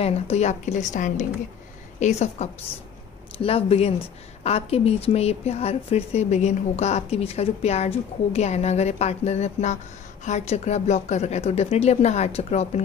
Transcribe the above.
है ना, तो ये आपके लिए स्टैंड लेंगे। Ace of Cups, love begins. आपके बीच में ये प्यार फिर से बिगिन होगा। आपके बीच का जो प्यार जो खो गया है ना, अगर ये पार्टनर ने अपना हार्ट चक्रा ब्लॉक कर रखा है तो डेफिनेटली अपना हार्ट चक्रा ओपन।